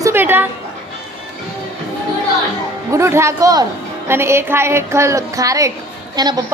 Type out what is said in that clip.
શું બેટા? ગુડુ ઠાકોર. અને એ ખાય ખારેક એના પપ્પા.